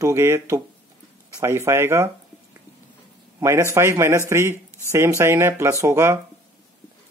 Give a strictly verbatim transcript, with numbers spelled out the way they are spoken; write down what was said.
To गए तो five आएगा। Minus five minus three same sign है, प्लस होगा।